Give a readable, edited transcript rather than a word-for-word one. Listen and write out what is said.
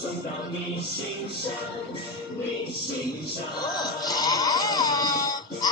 送到你心上，你心上。